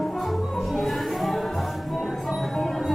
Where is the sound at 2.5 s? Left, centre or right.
Centre.